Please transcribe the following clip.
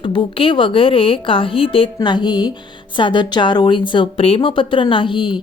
Bouquet वगैरे काही देत नाही, साधं चार ओळींचं प्रेमपत्र नाही.